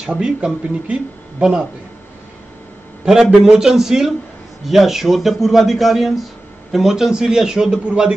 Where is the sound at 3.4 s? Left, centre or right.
Centre.